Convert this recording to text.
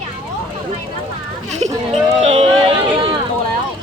โตแล้ว